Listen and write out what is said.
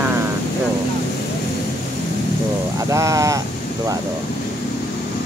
Nah, tuh. Tuh, ada dua tuh.